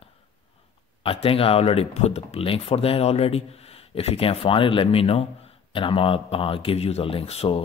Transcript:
I think I already put the link for that already. If you can't find it, let me know, and I'm gonna give you the link. So